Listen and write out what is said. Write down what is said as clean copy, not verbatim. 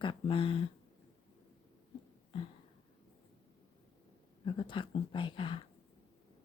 กลับมา แล้วก็ถักลงไปค่ะ